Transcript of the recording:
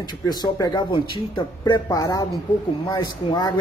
O pessoal pegava uma tinta, preparava um pouco mais com água.